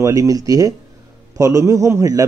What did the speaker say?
वाली मिलती है। Follow me home headlamp.